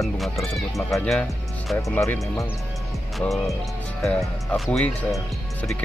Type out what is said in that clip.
Bunga tersebut. Makanya saya kemarin memang saya akui saya sedikit.